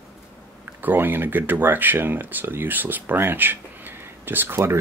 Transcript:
growing in a good direction. It's a useless branch. Just clutters.